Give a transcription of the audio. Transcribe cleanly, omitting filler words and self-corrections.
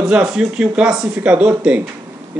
Desafio que o classificador tem.